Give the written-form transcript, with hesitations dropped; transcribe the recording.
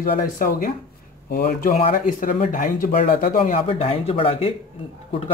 वाला हिस्सा हो गया। और जो हमारा इस तरफ में 2.5 इंच बढ़ रहा था तो हम यहाँ पे 2.5 इंच बढ़ा के कुटका।